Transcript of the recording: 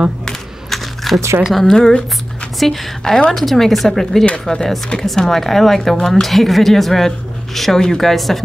Let's try some Nerds. See, I wanted to make a separate video for this because I'm like, I like the one-take videos where I show you guys stuff.